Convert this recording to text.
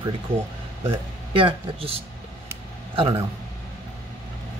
Pretty cool. But yeah, I don't know.